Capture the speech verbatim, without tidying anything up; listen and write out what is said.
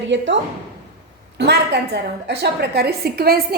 येतो मार्कांचा राऊंड. अशा प्रकारे सिक्वेन्सने.